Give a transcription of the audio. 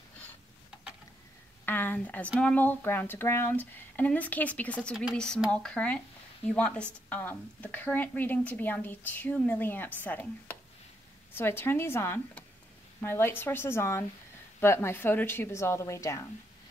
And as normal, ground to ground. And in this case, because it's a really small current, you want this the current reading to be on the 2 milliamp setting. So I turn these on, my light source is on, but my phototube is all the way down.